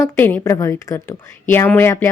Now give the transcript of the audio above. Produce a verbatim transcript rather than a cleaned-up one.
प्रभावित करतो. यामुळे आपल्या.